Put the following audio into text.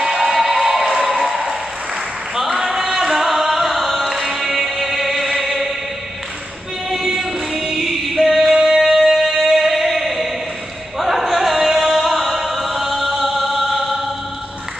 മണലാലേ വെയിൽ നീളേ.